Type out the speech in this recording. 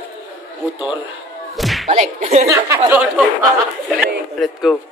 Motor. Balik. Let's go.